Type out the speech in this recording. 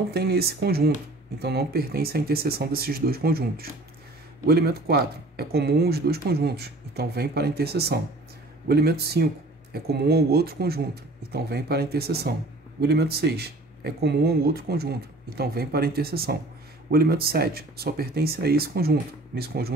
Tem nesse conjunto, então não pertence à interseção desses dois conjuntos. O elemento 4 é comum aos dois conjuntos, então vem para a interseção. O elemento 5 é comum ao outro conjunto, então vem para a interseção. O elemento 6 é comum ao outro conjunto, então vem para a interseção. O elemento 7 só pertence a esse conjunto. Nesse conjunto